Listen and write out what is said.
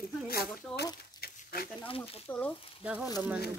Ako to. Ang kanang mga putol oh. Dahon naman.